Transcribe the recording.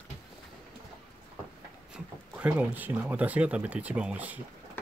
これが美味しいな。私が食べて一番美味しい。